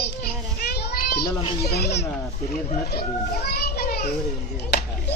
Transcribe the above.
పిల్లలంతా ఈ టైంలో పెరిగేది తగ్గేది. ఎవరు?